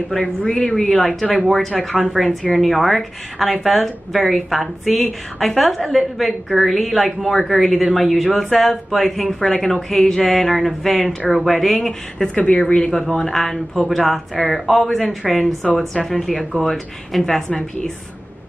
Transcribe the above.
But I really, really liked it. I wore it to a conference here in New York and I felt very fancy. I felt a little bit girly, like more girly than my usual self, but I think for like an occasion or an event or a wedding, this could be a really good one, and polka dots are always in trend, so it's definitely a good investment piece.